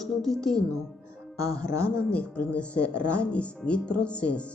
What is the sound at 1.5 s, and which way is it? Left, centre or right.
A woman's voice, left.